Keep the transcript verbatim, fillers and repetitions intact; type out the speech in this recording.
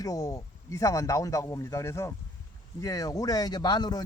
킬로그램 이상은 나온다고 봅니다. 그래서 이제 올해 이제 마늘은